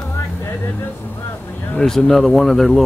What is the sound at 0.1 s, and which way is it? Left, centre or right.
Vehicle, left.